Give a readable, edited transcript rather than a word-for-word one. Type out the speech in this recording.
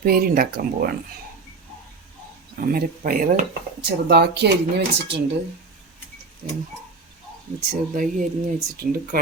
ഉപ്പേരി ഉണ്ടാക്കാൻ പോവാണ്. അമരപ്പയർ ചെറുതാക്കി അരിഞ്ഞ് വെച്ചിട്ടുണ്ട്. ചെറുതാക്കി അരിഞ്ഞ് വെച്ചിട്ടുണ്ട്.